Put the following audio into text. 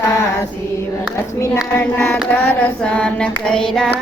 શિવ લક્ષ્મીનારાયણના દર્શન કર્યા.